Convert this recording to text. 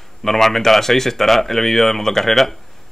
Normalmente a las 6 estará el vídeo de modo carrera.